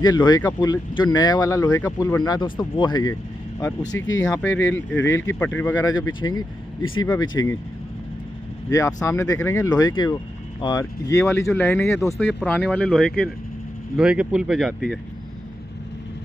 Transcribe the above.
ये लोहे का पुल, जो नया वाला लोहे का पुल बन रहा है दोस्तों, वो है ये। और उसी की यहाँ पे रेल की पटरी वगैरह जो बिछेंगी इसी पर बिछेंगी। ये आप सामने देख रहे हैं लोहे के, और ये वाली जो लाइन है ये दोस्तों, ये पुराने वाले लोहे के पुल पे जाती है।